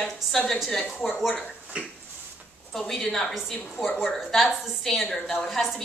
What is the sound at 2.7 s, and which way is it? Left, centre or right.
A woman's voice, centre.